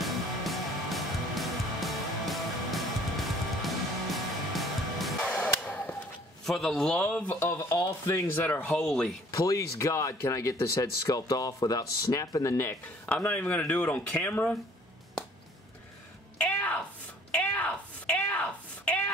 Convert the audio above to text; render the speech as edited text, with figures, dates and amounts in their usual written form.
For the love of all things that are holy, please God, can I get this head sculpt off without snapping the neck? I'm not even going to do it on camera. F! F! F!